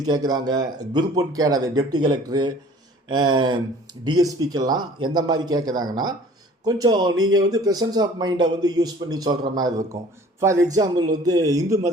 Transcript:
கேட்குறாங்க? Group 1 cadre, deputy collector, டிஎஸ்பிக்கெல்லாம் எந்த மாதிரி கேட்குறாங்கன்னா, கொஞ்சம் நீங்கள் வந்து ப்ரெசன்ஸ் ஆஃப் மைண்டை வந்து யூஸ் பண்ணி சொல்கிற மாதிரி இருக்கும். ஃபார் எக்ஸாம்பிள் வந்து இந்து மத